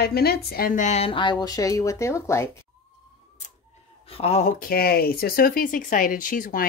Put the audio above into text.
Minutes, and then I will show you what they look like. Okay, so Sophie's excited. She's whining.